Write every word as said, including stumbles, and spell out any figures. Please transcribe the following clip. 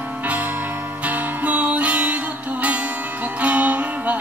もう二度とここへは。